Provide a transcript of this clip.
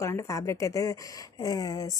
Fabric అయితే.